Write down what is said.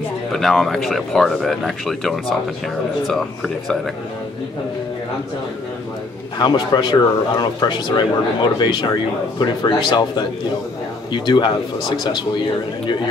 But now I'm actually a part of it and actually doing something here, and it's pretty exciting. How much pressure, or I don't know if pressure is the right word, but motivation are you putting for yourself that you do have a successful year and you're